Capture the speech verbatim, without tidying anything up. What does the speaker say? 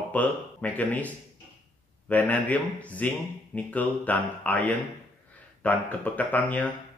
Copper, manganese, vanadium, zinc, nickel dan iron, dan kepekatannya.